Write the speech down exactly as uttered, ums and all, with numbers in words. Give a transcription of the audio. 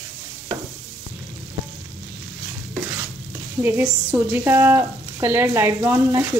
देखिए सूजी का colour light brown होना शुरू।